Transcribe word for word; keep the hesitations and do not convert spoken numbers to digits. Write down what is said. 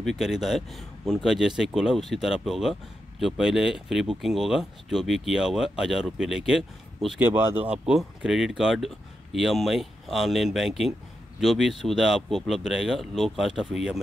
भी खरीदा है उनका जैसे खोला उसी तरह पे होगा। जो पहले फ्री बुकिंग होगा, जो भी किया हुआ हज़ार रुपये लेके, उसके बाद आपको credit card, E M I, online banking जो भी सुविधा आपको उपलब्ध रहेगा, low cost of E M I.